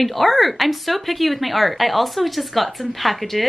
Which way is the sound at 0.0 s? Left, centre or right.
Centre.